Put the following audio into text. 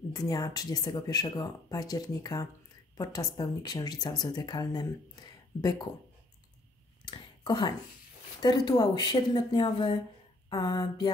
Dnia 31 października podczas pełni księżyca w zodiakalnym byku. Kochani, to rytuał siedmiodniowy, a